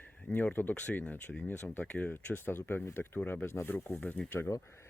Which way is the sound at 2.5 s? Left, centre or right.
Left.